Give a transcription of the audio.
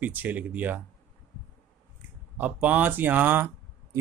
पीछे लिख दिया। अब 5 यहाँ।